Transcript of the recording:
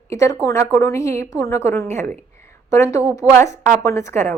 इतर कोणाकडूनही पूर्ण करून घ्यावे, परंतु उपवास आपणच करावा.